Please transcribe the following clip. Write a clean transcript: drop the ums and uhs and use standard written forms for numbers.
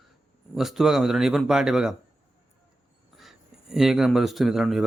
वस्तू बघा मित्रांनो, हे पण पार्ट आहे बघा. एक नंबर वस्तू मित्रांनो हे.